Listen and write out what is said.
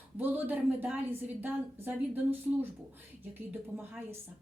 Володар медалі за віддану службу, який допомагає.